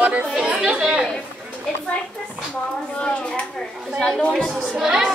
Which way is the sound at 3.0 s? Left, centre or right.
Left.